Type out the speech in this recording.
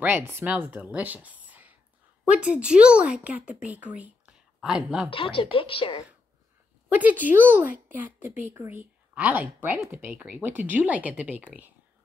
Bread smells delicious. What did you like at the bakery? I love Touch a bread. Picture. What did you like at the bakery? I like bread at the bakery. What did you like at the bakery?